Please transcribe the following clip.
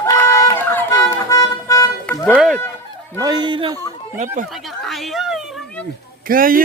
Bert! Mahina. Kaya. Kaya.